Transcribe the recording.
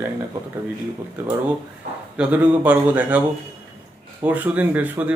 জানি না কতটা ভিডিও করতে পারবো, যতটুকু পারবো দেখাবো। পরশু দিন বৃহস্পতিবার।